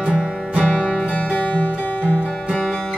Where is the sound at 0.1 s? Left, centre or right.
Centre.